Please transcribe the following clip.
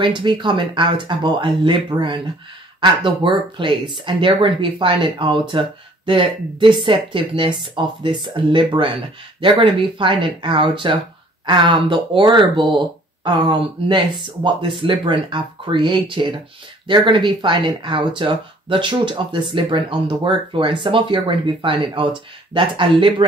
Going to be coming out about a Libran at the workplace, and they're going to be finding out the deceptiveness of this Libran. They're going to be finding out the horrible ness what this Libran have created. They're going to be finding out the truth of this Libran on the work floor. And some of you are going to be finding out that a Libran